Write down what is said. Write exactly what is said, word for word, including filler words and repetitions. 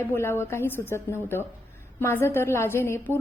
बोलावं काही सुचत नव्हतं. माझं तर लाजेने पूर्ण.